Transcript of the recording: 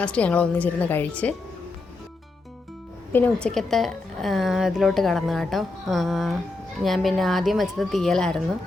ഞങ്ങൾ ഒന്നിച്ചിരുന്ന് കഴിച്ച് പിന്നെ ഉച്ചക്കത്തെ ഇതിലോട്ട് കടന്നു കേട്ടോ. ഞാൻ പിന്നെ ആദ്യം വെച്ചത് തീയലായിരുന്നു.